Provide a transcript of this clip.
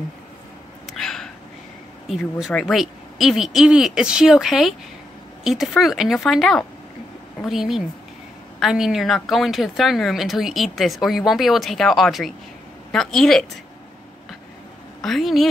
Evie was right. Wait, Evie, is she okay? Eat the fruit and you'll find out. What do you mean? I mean you're not going to the throne room until you eat this, or you won't be able to take out Audrey. Now eat it. I need